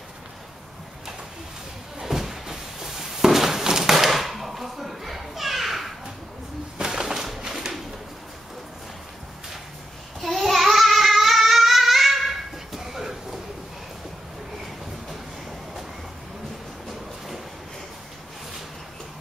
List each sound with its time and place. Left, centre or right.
2.0 s a sound: centre
6.8 s bird: centre
10.2 s child singing: centre